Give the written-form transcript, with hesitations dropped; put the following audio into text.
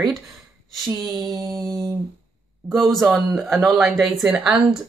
She goes on an online dating and